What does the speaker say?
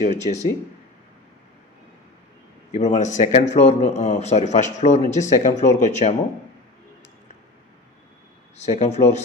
వచ్చేసి ఇప్పుడు మన second floor, sorry, first floor నుంచి సెకండ్ ఫ్లోర్కి వచ్చాము. Second floor.